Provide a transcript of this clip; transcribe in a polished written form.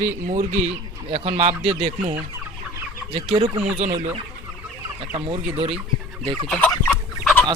মুরগি এখন মাপ দিয়ে দেখমু যে কিরকম ওজন হইলো। একটা মুরগি ধরি দেখি তো।